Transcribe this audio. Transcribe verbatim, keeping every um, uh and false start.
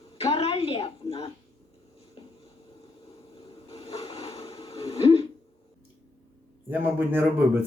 Королевна. Я, мабуть, не робив би.